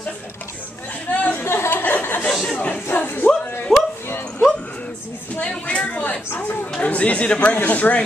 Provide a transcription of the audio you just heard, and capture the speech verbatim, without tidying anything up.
Play a weird one. It was easy to break a string.